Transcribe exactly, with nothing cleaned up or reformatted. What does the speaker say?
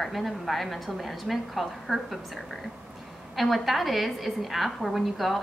Department of Environmental Management called Herpobserver. And what that is, is an app where when you go